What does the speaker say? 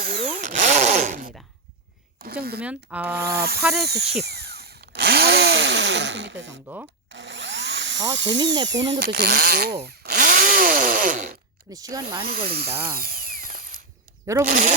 으로 줍니다. 이 정도면 8에서 10, 8에서 10cm 정도. 아, 재밌네. 보는 것도 재밌고. 근데 시간이 많이 걸린다. 여러분.